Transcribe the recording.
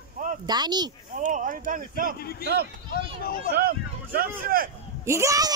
Дани! Ало, айде, Дани, сам! Сам! Сам! Сам си, бе! Играй,